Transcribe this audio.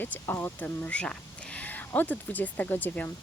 O tym, że od 29